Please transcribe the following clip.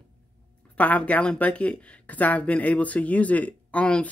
5-gallon bucket because I've been able to use it on